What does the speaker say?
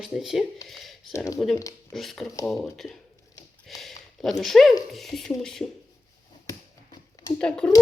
Ножниці. Зараз будемо розкарковувати. Ладно, що я сюсю-мусю? Ну так.